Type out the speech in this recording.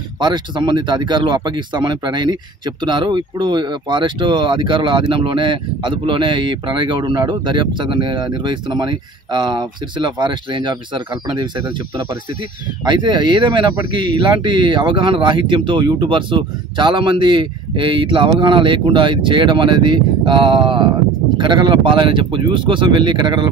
Forest సంబంధిత అధికారులు అప్పగిస్తామని ప్రణయ్ని చెప్తున్నారు. ఇప్పుడు ఫారెస్ట్ అధికారుల ఆధీనంలోనే అదుపులోనే ఈ ప్రణయ్ గౌడ్ ఉన్నాడు. దర్యాప్తు సైతం నిర్వహిస్తున్నామని Sircilla forest range officer Kalpana Devi సైతం చెప్తున్న పరిస్థితి. అయితే ఏదేమైనప్పటికీ ఇలాంటి అవగాహన రాహిత్యంతో యూట్యూబర్స్ చాలామంది ఇట్లా అవగాహన లేకుండా ఇది చేయడం అనేది కటకటల పాలైన చెప్పు. వ్యూస్ కోసం వెళ్ళి కటకటల.